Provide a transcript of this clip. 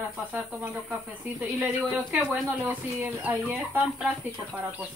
Para pasar tomando cafecito. Y le digo yo, qué bueno, le digo, sí, ahí es tan práctico para cocinar.